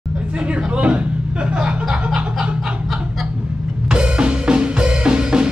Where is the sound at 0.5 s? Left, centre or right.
Right.